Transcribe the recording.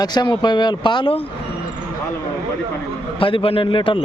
1,30,000. పాలు 10-12 లీటర్లు.